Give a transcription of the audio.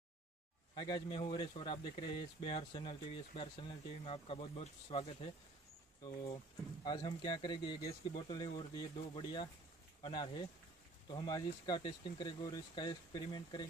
Hi guys, मैं हूँ हरेश और आप देख रहे हैं SBR channel TV. SBR channel TV में आपका बहुत बहुत स्वागत है। तो आज हम क्या करेंगे, ये गैस की बोतल है और ये दो बढ़िया अनार है। तो हम आज इसका टेस्टिंग करेंगे और इसका एक्सपेरिमेंट करेंगे।